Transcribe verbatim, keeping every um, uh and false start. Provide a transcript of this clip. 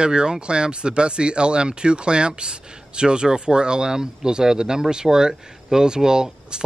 Have your own clamps, the Bessey L M two clamps, zero zero four L M, those are the numbers for it. Those will slide.